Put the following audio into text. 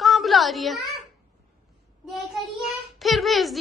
कहाँ बुला रही है? देख रही है। फिर भेज दी।